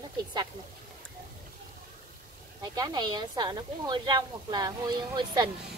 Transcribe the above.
Nó thịt sạch này. Tại cá này sợ nó cũng hôi rong hoặc là hôi sình.